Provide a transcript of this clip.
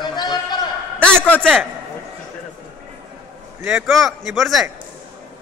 Дай, Коце! Леко, не бързай!